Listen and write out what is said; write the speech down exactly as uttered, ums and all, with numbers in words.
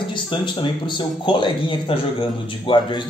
Distante também para o seu coleguinha que está jogando de Guardiões.